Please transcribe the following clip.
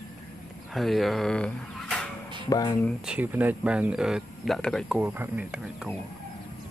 ហើយបានឈឺភ្នែកបានដាក់ទឹកឲ្យគោផឹកនេះទឹកឲ្យគោ។